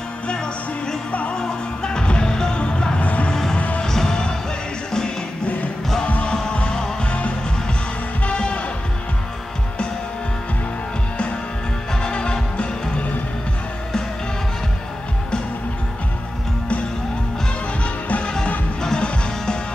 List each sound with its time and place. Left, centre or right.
1.3 s music: centre
3.0 s music: left
3.8 s music: centre
6.0 s music: left
6.5 s music: left
7.1 s music: left
12.0 s music: left
18.2 s music: left